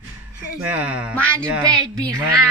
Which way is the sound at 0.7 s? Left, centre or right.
Centre.